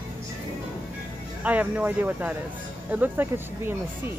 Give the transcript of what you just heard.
I have no idea what that is. It looks like it should be in the sea.